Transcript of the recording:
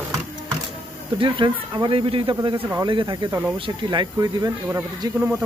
তো dear friends, আমার এই ভিডিও যদি আপনাদের কাছে ভালো লেগে থাকে তাহলে অবশ্যই একটি লাইক করে দিবেন এবং আপনাদের যে কোনো মতামত।